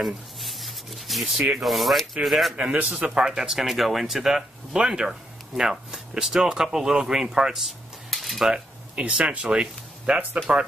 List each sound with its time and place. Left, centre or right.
0.0 s speech: centre
2.5 s speech: right
3.2 s speech: centre
8.1 s cutlery: centre
8.5 s a sound: centre
9.0 s speech: right